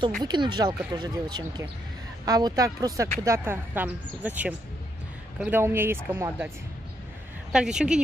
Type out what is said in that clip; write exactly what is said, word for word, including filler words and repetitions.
Чтобы выкинуть жалко тоже, девочки. А вот так просто куда-то там, зачем? Когда у меня есть кому отдать. Так, девчонки, не